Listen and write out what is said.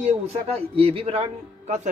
ये उषा का ये भी ब्रांड का।